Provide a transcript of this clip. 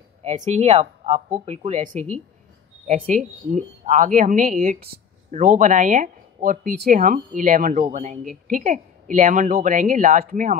ऐसे ही आपको बिल्कुल ऐसे ही ऐसे आगे हमने 8 रो बनाए हैं और पीछे हम 11 रो बनाएंगे, ठीक है। 11 रो बनाएंगे, लास्ट में हम।